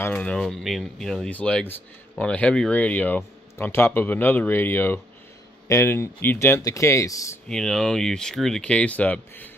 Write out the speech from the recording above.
I don't know, I mean, you know, these legs on a heavy radio on top of another radio, and you dent the case, you know, you screw the case up.